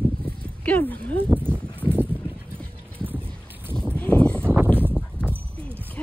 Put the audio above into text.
Come on. Yes. There you go.